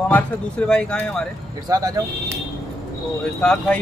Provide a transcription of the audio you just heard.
हमारे साथ दूसरे भाई कहाँ हैं हमारे, इरशाद आ जाओ। तो इरशाद भाई।